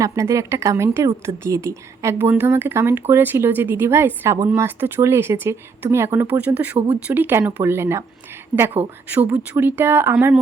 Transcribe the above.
আপনাদের একটা কমেন্টের উত্তর দিয়ে দিই। এক বন্ধু আমাকে কমেন্ট করেছিল যে দিদিভাই, শ্রাবণ মাস তো চলে এসেছে, তুমি এখনও পর্যন্ত সবুজ চুড়ি কেন পরলে না? দেখো, সবুজ চুড়িটা আমার